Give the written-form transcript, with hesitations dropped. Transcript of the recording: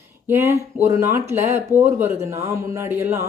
ஏன் ஒரு நாட்டில் போர் வருதுன்னா முன்னாடியெல்லாம்.